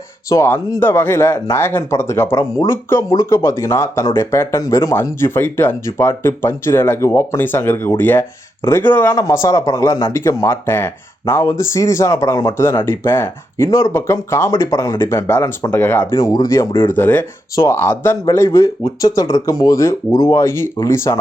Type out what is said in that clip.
So அந்த வகையில் நாயகன் படத்துக்கு அப்புறம் முழுக்க முழுக்க பார்த்தீங்கன்னா தன்னுடைய பேட்டர்ன் வெறும் 5 ஃபைட்டு, 5 பாட்டு, பஞ்சு dialogue, opening song இருக்கக்கூடிய ரெகுலரான மசாலா படங்களை நடிக்க மாட்டேன், நான் வந்து சீரியஸான படங்கள் மட்டும்தான் நடிப்பேன், இன்னொரு பக்கம் காமெடி படங்கள் நடிப்பேன் பேலன்ஸ் பண்ணுறதுக்காக அப்படின்னு உறுதியாக முடிவெடுத்தார். ஸோ அதன் விளைவு உச்சத்தில் இருக்கும்போது உருவாகி ரிலீஸ் ஆன.